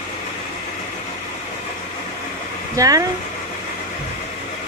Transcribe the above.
जा रहे हैं।